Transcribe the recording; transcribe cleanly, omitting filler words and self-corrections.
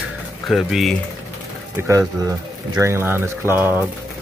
Could be because the drain line is clogged.